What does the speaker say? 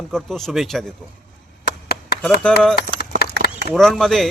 करतो, शुभेच्छा देतो. खरं तर उरणमध्ये.